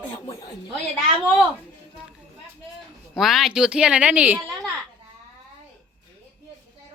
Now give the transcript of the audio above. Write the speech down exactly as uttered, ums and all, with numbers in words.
โอ้ยอย่าด่าโม ว้าจุดเทียนเลยนะนี่ เรียนแล้วน่ะ